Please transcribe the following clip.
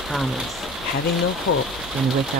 promise, having no hope and without.